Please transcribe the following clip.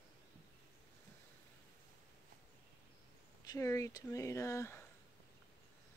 Cherry tomato.